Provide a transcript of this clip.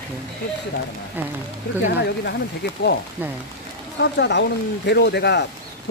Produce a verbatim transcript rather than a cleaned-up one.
그렇지, 나는. 네. 그렇게 하나 여기는 하면 되겠고 네. 사업자 나오는 대로 내가.